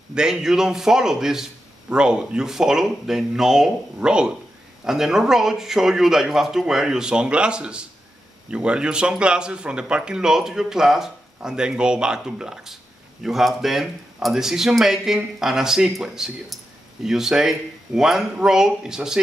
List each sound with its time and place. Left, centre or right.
0.1 s speech: centre